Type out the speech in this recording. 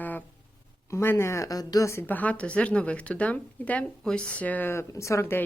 У мене досить багато зернових туди йде, ось 49.